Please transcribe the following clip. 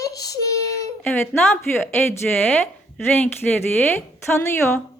Yeşil. Evet, ne yapıyor Ece? Renkleri tanıyor.